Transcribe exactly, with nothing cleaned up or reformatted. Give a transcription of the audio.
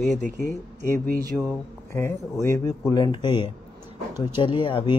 ये देखिए, ये भी जो है वो ये भी कूलेंट का ही है। तो चलिए अभी।